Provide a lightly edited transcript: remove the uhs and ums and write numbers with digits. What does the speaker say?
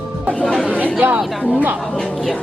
야, 겁나.